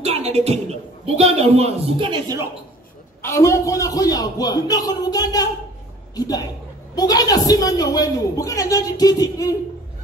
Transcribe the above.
Buganda the kingdom. Buganda lwazi. Buganda is a rock. Alwekonako yagwa. You knock on Buganda, you die. Buganda si mannyo wenu. Buganda is not teeth.